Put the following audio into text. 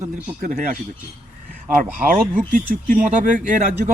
প্রক্রিয়া হয়ে আসিতেছে। আর ভারতভুক্তি চুক্তি মোতাবেক এ রাজ্য।